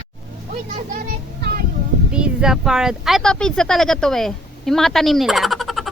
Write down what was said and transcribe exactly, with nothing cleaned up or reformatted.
Uy, Nazareth tayo. Pizza Paradise. Ay, ito pizza talaga to eh. Yung mga tanim nila.